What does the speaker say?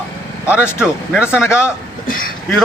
Arrest నిరసనగా.